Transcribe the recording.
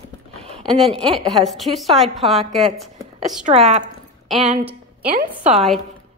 And then it has two side pockets, a strap, and inside